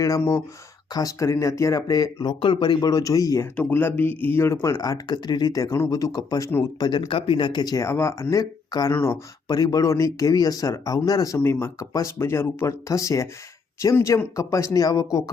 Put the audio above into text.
પરિણામો ખાસ કરીને અત્યારે આપણે લોકલ પરિબળો જોઈએ તો ગુલાબી ઈયળ પણ આડકતરી રીતે ઘણું બધું કપાસનું ઉત્પાદન કાપી નાખે છે. આવા અનેક કારણો, પરિબળોની કેવી અસર આવનારા સમયમાં કપાસ બજાર ઉપર થશે, જેમ જેમ કપાસની આવકો